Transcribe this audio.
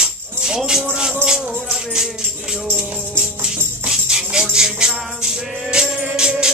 oh moradora de Sion, porque grande.